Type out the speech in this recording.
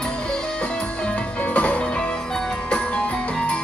(no speech)